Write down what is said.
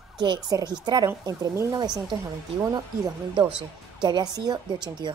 Que se registraron entre 1991 y 2012, que había sido de 82.